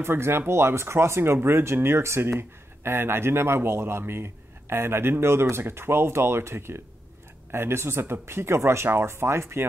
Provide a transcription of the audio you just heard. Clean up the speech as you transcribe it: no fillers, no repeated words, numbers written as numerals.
For example, I was crossing a bridge in New York City and I didn't have my wallet on me and I didn't know there was like a $12 ticket. And this was at the peak of rush hour, 5 p.m.